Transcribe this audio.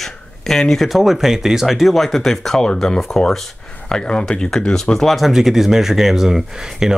And you could totally paint these. I do like that they've colored them, of course. I don't think you could do this, but a lot of times you get these miniature games and, you know,